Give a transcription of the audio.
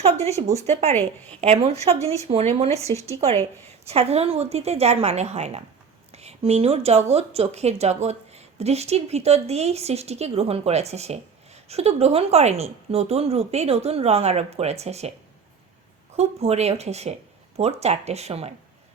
সব জিনিস বুঝতে পারে, এমন সব জিনিস মনে মনে সৃষ্টি করে, সাধারণ বুদ্ধিতে যার মানে হয় না। মিনুর জগৎ চোখের জগৎ, দৃষ্টির ভিতর দিয়েই সৃষ্টিকে গ্রহণ করেছে সে। শুধু গ্রহণ করেনি, নতুন রূপে নতুন রং আরোপ করেছে সে। খুব ভোরে ওঠে সে, ভোর 4টের সময়।